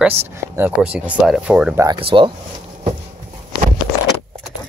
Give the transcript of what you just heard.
And of course you can slide it forward and back as well.